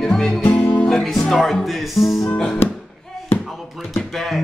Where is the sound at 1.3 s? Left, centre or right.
Centre.